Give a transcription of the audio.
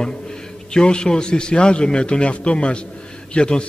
Και όσο θυσιάζουμε τον εαυτό μας για τον